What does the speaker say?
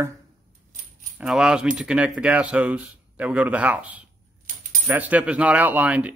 And allows me to connect the gas hose that will go to the house. That step is not outlined.